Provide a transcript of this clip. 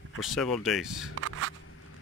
For several days.